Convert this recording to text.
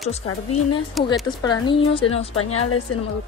Jardines, juguetes para niños, tenemos pañales, tenemos.